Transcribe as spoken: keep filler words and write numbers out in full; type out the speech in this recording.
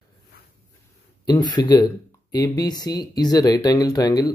In figure, A B C is a right angle triangle.